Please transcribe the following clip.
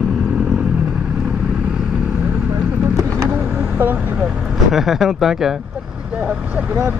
Parece que eu tô dirigindo um tanque, velho. É um tanque, é. Um tanque de guerra, bicho é grande.